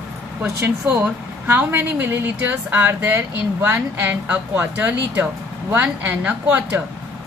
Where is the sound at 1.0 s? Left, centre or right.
Right.